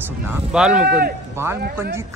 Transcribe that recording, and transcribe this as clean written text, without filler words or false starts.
शुभ नाम? बाल मुकुंद। बाल मुकुंद जी।